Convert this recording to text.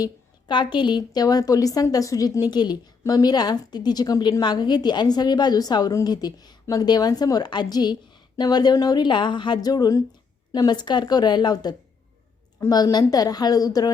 का केली? तेव्हा पोलीस सांगतात सुजितने केली. मग मीरा तिची कंप्लेंट मागं घेते आणि सगळी बाजू सावरून घेते. मग देवांसमोर आजी नवरदेव नवरीला हात जोडून नमस्कार करायला लावतात. मग नंतर हळद उतरवण्याची.